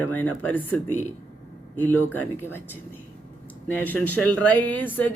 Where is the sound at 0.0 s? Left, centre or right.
Centre.